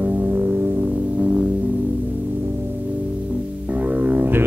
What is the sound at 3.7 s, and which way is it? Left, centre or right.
Music, right.